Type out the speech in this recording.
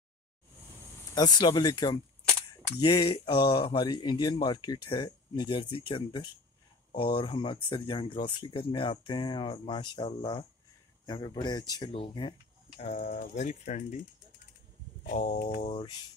अस्सलाम वालेकुम। ये हमारी इंडियन मार्केट है न्यू जर्सी के अंदर और हम अक्सर यहाँ ग्रॉसरी करने आते हैं और माशाअल्लाह यहाँ पे बड़े अच्छे लोग हैं, वेरी फ्रेंडली। और।